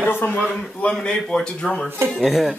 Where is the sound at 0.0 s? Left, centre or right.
Left.